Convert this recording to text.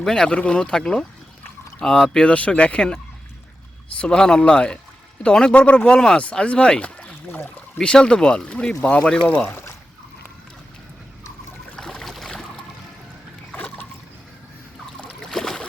এতটুকু অনুরোধ থাকলো। প্রিয় দর্শক দেখেন, সুবহানাল্লাহ, এ তো অনেক বড় বড় বল মাছ। আজিজ ভাই, বিশাল তো বল। ওরে বাবা রে বাবা।